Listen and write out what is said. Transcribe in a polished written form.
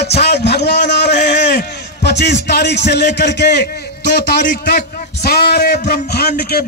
साक्षात भगवान आ रहे हैं। 25 तारीख से लेकर के 2 तारीख तक सारे ब्रह्मांड के।